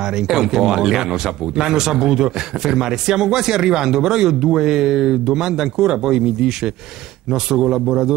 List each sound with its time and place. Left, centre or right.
0.0 s speech: centre